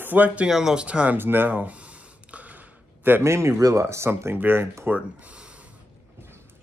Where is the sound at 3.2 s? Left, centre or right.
Right.